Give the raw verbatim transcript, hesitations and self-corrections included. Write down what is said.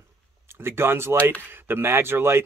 The gun's light, the mags are light.